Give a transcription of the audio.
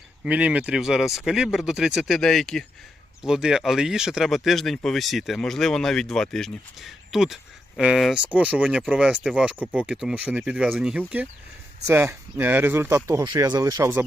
Міліметрів зараз калібр до 30 деякі плоди, але її ще треба тиждень повисіти, можливо, навіть 2 тижні. Тут скошування провести важко поки, тому що не підв'язані гілки. Це результат того, що я залишав за.